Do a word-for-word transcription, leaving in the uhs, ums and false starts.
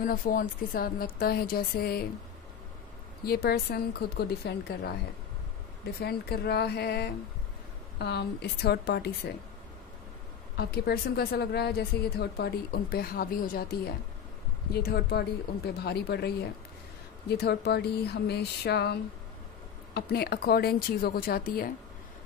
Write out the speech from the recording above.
Of Wands के साथ लगता है जैसे ये पर्सन खुद को डिफेंड कर रहा है, डिफेंड कर रहा है um, इस थर्ड पार्टी से। आपके पर्सन को ऐसा लग रहा है जैसे ये थर्ड पार्टी उन पे हावी हो जाती है, ये थर्ड पार्टी उन पे भारी पड़ रही है, ये थर्ड पार्टी हमेशा अपने अकॉर्डिंग चीज़ों को चाहती है।